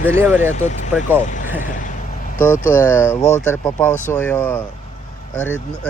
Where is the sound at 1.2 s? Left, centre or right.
Left.